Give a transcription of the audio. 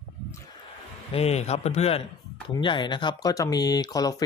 นี่ครับเพื่อนๆถุงใหญ่นะครับก็จะมีคลอโรฟิ